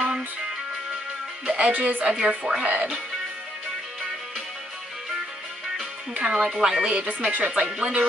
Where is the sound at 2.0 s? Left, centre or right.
Centre.